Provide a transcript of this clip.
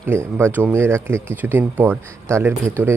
বা জমিয়ে রাখলে কিছুদিন পর তালের ভেতরে।